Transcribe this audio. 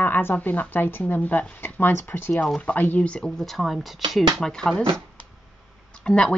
As I've been updating them, but mine's pretty old, but I use it all the time to choose my colours, and that way.